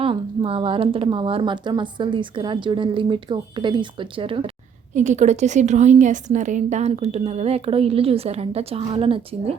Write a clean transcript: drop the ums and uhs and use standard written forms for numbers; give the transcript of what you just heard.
మా వారంతట మా వారు మాత్రం అస్సలు తీసుకురా చూడండి, లిమిట్గా ఒక్కటే తీసుకొచ్చారు. ఇంక ఇక్కడ వచ్చేసి డ్రాయింగ్ వేస్తున్నారు ఏంటా అనుకుంటున్నారు కదా, ఎక్కడో ఇల్లు చూసారంట, చాలా నచ్చింది.